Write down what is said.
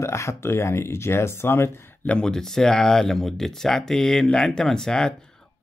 أحط يعني جهاز صامت لمدة ساعة، لمدة ساعتين، لعند 8 ساعات.